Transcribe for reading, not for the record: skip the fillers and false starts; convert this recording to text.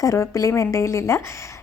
കറിവേപ്പിലയും എന്റെ കയ്യിലില്ല.